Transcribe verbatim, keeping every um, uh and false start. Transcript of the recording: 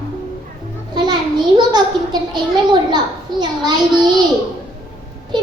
ขนาดนี้พวกเรากินกันเองไม่หมดหรอกทำอย่างไรดี พี่